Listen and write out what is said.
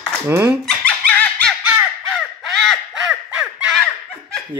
Ừ?